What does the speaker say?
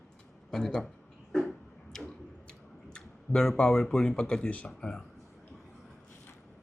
Ganito. Very powerful yung pagka-cheese. Ayan.